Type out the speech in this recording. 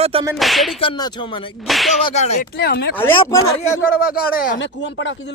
તમે નશેડી કરના છો મને ગીતો વગાડે. એટલે અમે અલ્યા પણ મારી આગળ વગાડે. અમે કુવામાં પડાવ કીધું.